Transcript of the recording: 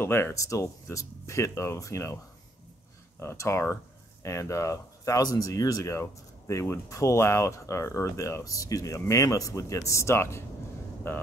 There. It's still this pit of, tar. And thousands of years ago, they would pull out, excuse me, a mammoth would get stuck.